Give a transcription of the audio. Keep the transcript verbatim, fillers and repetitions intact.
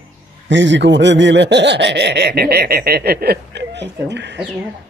Sí, como Daniela. Este, este.